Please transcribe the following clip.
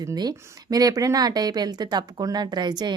మీరు ఎప్పుడైనా ఆ టైప్ వెళ్తే తప్పకుండా ట్రై చేయండి.